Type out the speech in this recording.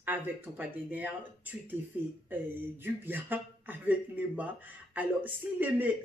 Avec ton partenaire, tu t'es fait du bien avec les mains. Alors, si les mains.